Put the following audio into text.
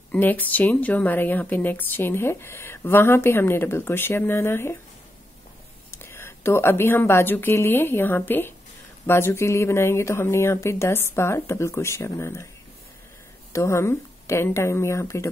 Next chain, जो हमारा यहाँ पे नेक्स्ट चेन है वहां पे हमने डबल क्रोशिया बनाना है। तो अभी हम बाजू के लिए यहाँ पे बाजू के लिए बनाएंगे तो हमने यहाँ पे 10 बार डबल क्रोशिया बनाना है। तो हम 10 टाइम यहाँ पे।